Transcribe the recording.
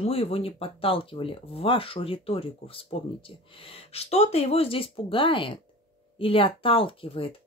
Его не подталкивали. Вашу риторику вспомните. Что-то его здесь пугает или отталкивает.